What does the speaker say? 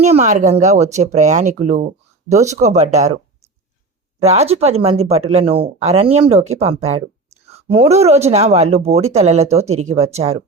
మార్గంగా వచ్చే ప్రయాణికులు దోచుకోబడ్డారు. రాజు 10 మంది భటులను అరణ్యంలోకి పంపాడు. మూడో రోజున వాళ్ళు బోడి తలలతో తిరిగి వచ్చారు.